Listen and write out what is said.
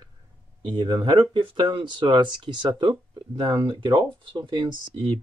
I den här uppgiften så har jag skissat upp den graf som finns i